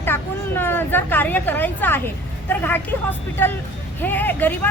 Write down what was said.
टाकून जर कार्य करायचं आहे तर घाटी हॉस्पिटल हे गरिबां.